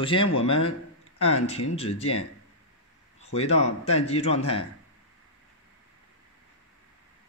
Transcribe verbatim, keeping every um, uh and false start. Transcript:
首先，我们按停止键回到待机状态。